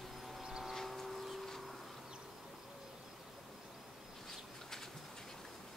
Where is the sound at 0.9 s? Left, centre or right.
Centre.